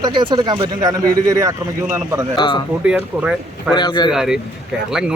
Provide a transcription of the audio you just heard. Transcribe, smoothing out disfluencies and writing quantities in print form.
കേസെടുക്കാൻ പറ്റും, കാരണം വീട് കയറി ആക്രമിക്കുമെന്നാണ് പറഞ്ഞത്. സപ്പോർട്ട് ചെയ്യാൻ കുറെ ആൾക്കാർ കേരളം.